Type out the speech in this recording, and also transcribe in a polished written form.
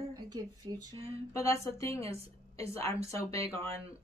A good future. But that's the thing is I'm so big on